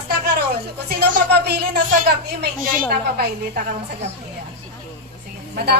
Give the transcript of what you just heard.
Ta karon, kung sino mapabilin na sa gab-i, ma-enjoy ta, pabayli ta karon sa gab-i. Sige, madam.